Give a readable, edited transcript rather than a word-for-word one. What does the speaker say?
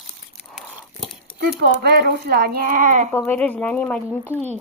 Typowe różlanie. Typowe rozlanie malinki.